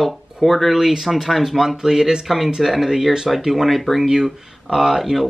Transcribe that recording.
Quarterly, sometimes monthly. It is coming to the end of the year, so I do want to bring you,